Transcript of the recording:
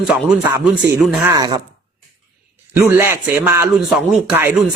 2รุ่น3รุ่น4รุ่น5ครับ รุ่นแรกเสมารุ่น2ลูกไข่รุ่น